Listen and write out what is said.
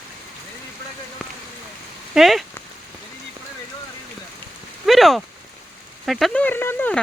ഏ, വരുമോ? പെട്ടെന്ന് വരണമെന്ന് പറ.